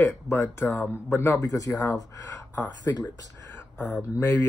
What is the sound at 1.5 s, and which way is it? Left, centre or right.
Speech, left.